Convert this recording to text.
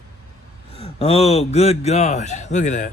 Oh, good God. Look at that.